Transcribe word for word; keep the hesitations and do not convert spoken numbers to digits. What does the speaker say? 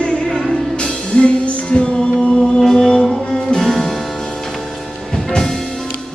Living story.